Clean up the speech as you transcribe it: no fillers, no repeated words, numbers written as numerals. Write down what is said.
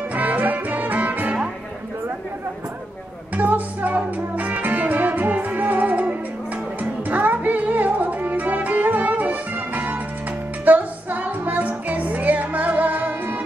Dos almas que en el mundo había unido Dios, dos almas que se amaban.